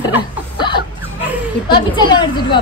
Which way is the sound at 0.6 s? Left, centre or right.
Centre.